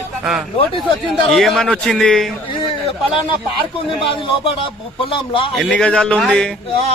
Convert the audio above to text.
Notice వచ్చిన తర్వాత ఏమని వచ్చింది? ఈ పలానా పార్క్ ఉంది మాది లోపల పొలంలో. ఎన్ని గజాలు ఉంది?